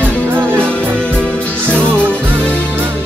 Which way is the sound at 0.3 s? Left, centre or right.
Right.